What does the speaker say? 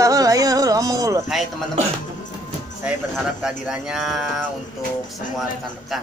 Ayo ngomong dulu. Hai teman-teman, saya berharap kehadirannya untuk semua rekan-rekan.